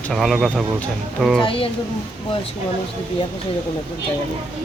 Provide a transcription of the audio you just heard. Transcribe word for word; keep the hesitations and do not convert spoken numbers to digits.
আচ্ছা, ভালো কথা বলছেন তো। চাই একজন বয়স্ক মানুষ বিয়ে করছে, এরকম একজন চাই আমি।